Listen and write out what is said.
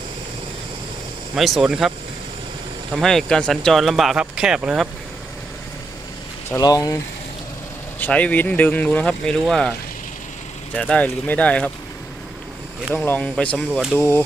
ไม้สนครับ ทำให้การสัญจรลำบากครับแคบเลยครับ จะลอง ใช้วินดึงดูนะครับ ไม่รู้ว่า จะได้หรือไม่ได้ครับ เดี๋ยวต้องลองไปสำรวจดู